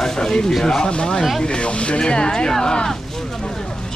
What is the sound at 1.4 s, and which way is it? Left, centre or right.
Speech, left.